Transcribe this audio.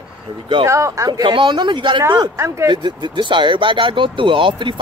Here we go. No, I'm good. Come on, no, you got to do it. I'm good. This how everybody got to go through it. All 55.